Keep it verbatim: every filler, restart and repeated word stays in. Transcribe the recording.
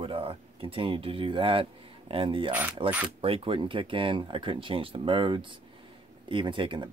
Would uh, continue to do that, and the uh, electric brake wouldn't kick in. I couldn't change the modes, even taking the